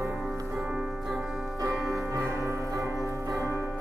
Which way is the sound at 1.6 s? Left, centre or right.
Right.